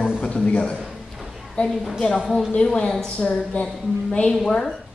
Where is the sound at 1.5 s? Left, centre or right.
Centre.